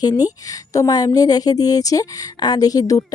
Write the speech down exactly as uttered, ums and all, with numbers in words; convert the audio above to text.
তো মা এমনি রেখে দিয়েছে। আর দেখি দুধটা।